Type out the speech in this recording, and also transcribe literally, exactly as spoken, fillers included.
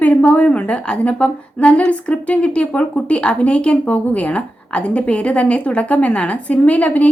പെരുമ്പാവൂരുമുണ്ട്. അതിനൊപ്പം നല്ലൊരു സ്ക്രിപ്റ്റും കിട്ടിയപ്പോൾ കുട്ടി അഭിനയിക്കാൻ പോകുകയാണ്. അതിന്റെ പേര് തന്നെ തുടക്കം എന്നാണ്. സിനിമയിൽ അഭിനയിക്കാൻ.